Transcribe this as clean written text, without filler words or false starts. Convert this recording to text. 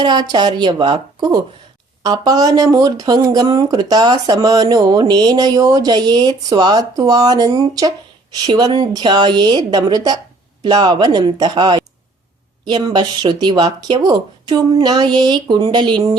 ಶಂಕರಾಚಾರ್ಯ ವಾಕು ಅಪಾನಮೂರ್ಧ್ವಂಗಂ ಕೃತಾ ಸಮಾನೋ ನೇನ ಯೋಜಯೇತ್ ಸ್ವಾತ್ವಾನಂಚ ಶಿವಂ ಧ್ಯಾಯೇದಮೃತ ಪ್ಲಾವನಂತಹ ಎಂಬ ಶ್ರುತಿ ವಾಕ್ಯವು ಸುಷುಮ್ನಾಯೈ ಕುಂಡಲಿನ್ಯೈ.